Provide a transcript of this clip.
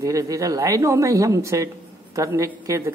धीरे धीरे लाइनों में ही हम सेट करने के।